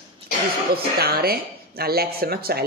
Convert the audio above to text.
Di spostare all'ex macello.